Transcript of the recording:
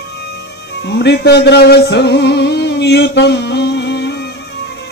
मृतद्रव संयुतम।